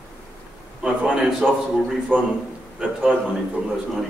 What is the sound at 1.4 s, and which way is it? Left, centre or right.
Speech, centre.